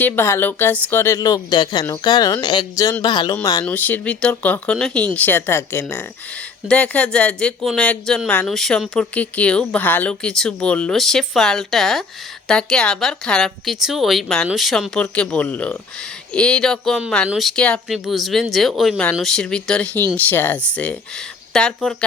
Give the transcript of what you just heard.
সে ভালো কাজ করে লোক দেখানো, কারণ একজন ভালো মানুষের ভিতর কখনো হিংসা থাকে না। দেখা যায় যে কোনো একজন মানুষ সম্পর্কে কেউ ভালো কিছু বলল, সে পাল্টা তাকে আবার খারাপ কিছু ওই মানুষ সম্পর্কে বলল। এই রকম মানুষকে আপনি বুঝবেন যে ওই মানুষের ভিতর হিংসা আছে। তারপর।